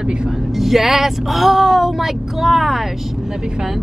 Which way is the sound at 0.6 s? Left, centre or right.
Centre.